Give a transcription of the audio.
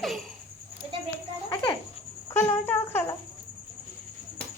এটা বের করো। আচ্ছা, খোলো, ওটাও খোলো।